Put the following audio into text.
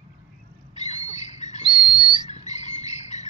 (no speech)